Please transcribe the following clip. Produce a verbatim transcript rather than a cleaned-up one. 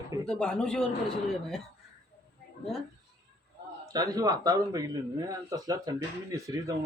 तर भानुशीवर पडशील का नाही? हं? त्या दिवशी वातावरण बघितलं मी आणि तसल्या थंडीत मी निसरी जाऊन.